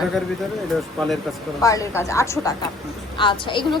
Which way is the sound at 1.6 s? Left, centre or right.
Centre.